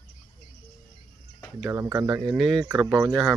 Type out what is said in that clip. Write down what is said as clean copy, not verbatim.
Di dalam kandang ini kerbaunya